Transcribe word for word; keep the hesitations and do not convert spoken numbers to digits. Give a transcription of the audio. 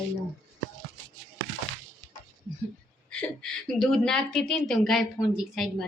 દૂધ નાખતી હતી ને તો હું ગાય ફોન જીક સાઈડમાં.